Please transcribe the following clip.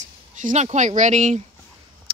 She's not quite ready.